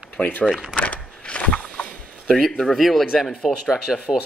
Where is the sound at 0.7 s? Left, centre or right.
Left.